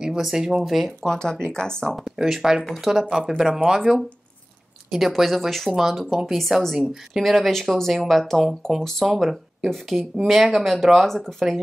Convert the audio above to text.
E vocês vão ver quanto à aplicação. Eu espalho por toda a pálpebra móvel e depois eu vou esfumando com o pincelzinho. Primeira vez que eu usei um batom como sombra, eu fiquei mega medrosa, que eu falei,